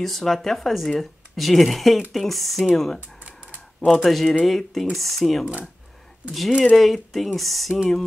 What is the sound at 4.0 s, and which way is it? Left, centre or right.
Speech, centre.